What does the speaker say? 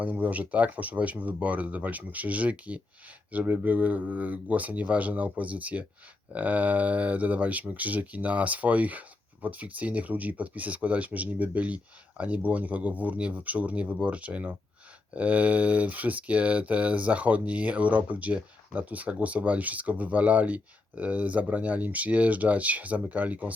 Oni mówią, że tak, fałszowaliśmy wybory, dodawaliśmy krzyżyki, żeby były głosy nieważne na opozycję, dodawaliśmy krzyżyki na swoich, pod fikcyjnych ludzi, podpisy składaliśmy, że niby byli, a nie było nikogo w urnie, przy urnie wyborczej. No. Wszystkie te zachodniej Europy, gdzie na Tuska głosowali, wszystko wywalali, zabraniali im przyjeżdżać, zamykali.